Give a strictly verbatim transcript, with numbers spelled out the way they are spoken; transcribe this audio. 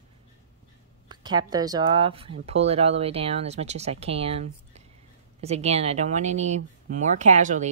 Cap those off and pull it all the way down as much as I can. Because again, I don't want any more casualties.